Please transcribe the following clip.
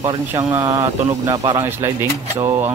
Pa rin siyang tunog na parang sliding. So ang